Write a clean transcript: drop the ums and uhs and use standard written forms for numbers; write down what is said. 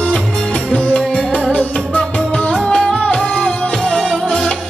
Duwe embok.